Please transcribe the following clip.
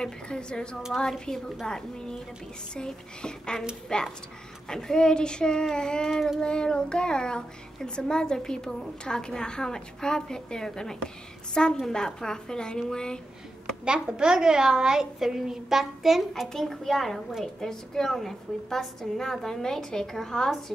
Because there's a lot of people that we need to be saved and fast. I'm pretty sure I heard a little girl and some other people talking about how much profit they were going to make. Something about profit anyway. That's a burger, all right, so we bust in? I think we ought to wait. There's a girl, and if we bust in now, they may take her hostage.